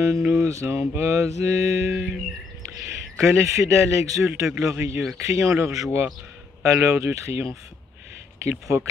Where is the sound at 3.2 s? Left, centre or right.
Right.